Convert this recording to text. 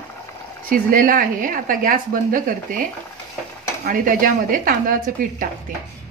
शिजलेला आहे. आता गॅस बंद करते आणि त्याच्यामध्ये तांदळाचं पीठ टाकते.